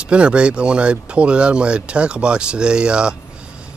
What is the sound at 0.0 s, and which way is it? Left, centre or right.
Speech, centre.